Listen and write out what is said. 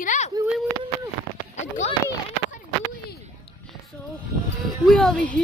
Get out. Wait, wait, wait, no, no, no. I got it. I know how to do it. So we over here.